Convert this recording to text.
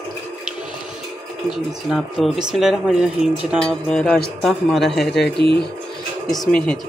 जी जनाब, तो बिस्मिल्लाहिर्रहमानिर्रहीम। जनाब रायता हमारा है रेडी। इसमें है जी।